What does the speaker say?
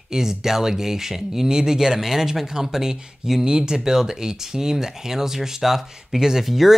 is delegation. You need to get a management company. You need to build a team that handles your stuff, because if you're